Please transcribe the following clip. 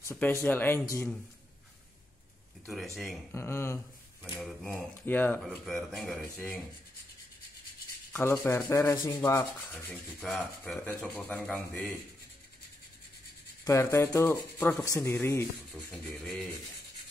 Special engine. Itu racing. Menurutmu? Ya. Kalau BRT nggak racing? Kalau BRT racing, Pak. Racing juga. BRT copotan Kang D. BRT itu produk sendiri. Produk sendiri.